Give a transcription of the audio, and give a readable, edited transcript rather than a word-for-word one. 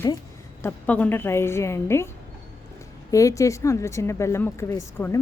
తప్పకుండా ట్రై చేయండి. ఏది చేసినా అందులో చిన్న బెల్లం ముక్క వేసుకోండి.